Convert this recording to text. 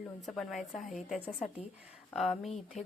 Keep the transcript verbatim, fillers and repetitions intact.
लोणचं बनवायचं आहे. त्याच्यासाठी मी इथे.